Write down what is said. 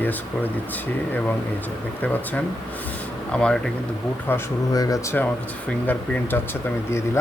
Yes করে দিচ্ছি এবং এই যে দেখতে পাচ্ছেন আমার এটা কিন্তু বুট হওয়া শুরু হয়ে গেছে। আমার কাছে ফিঙ্গারপ্রিন্ট চাচ্ছে, তো আমি দিয়ে দিলাম।